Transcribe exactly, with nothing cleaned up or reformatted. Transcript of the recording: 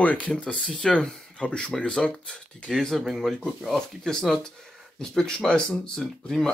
Ihr kennt das sicher, habe ich schon mal gesagt, die Gläser, wenn man die Gurken aufgegessen hat, nicht wegschmeißen, sind prima.